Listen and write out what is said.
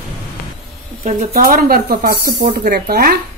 இப்போ இந்த துவரம் பருப்பை ஃபஸ்ட்டு போட்டுக்கிறப்ப.